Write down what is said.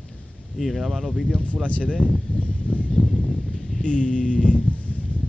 Y graba los vídeos en Full HD. Y.